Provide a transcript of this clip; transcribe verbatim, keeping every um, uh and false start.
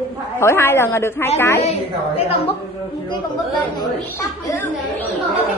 Thổi hai lần là được hai cái. Cái con búp, cái con búp bê này.